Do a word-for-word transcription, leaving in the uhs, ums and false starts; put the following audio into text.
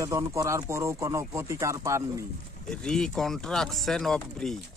আবেদন করার পরও কোনো প্রতিকার পাননি। Reconstruction of bridge.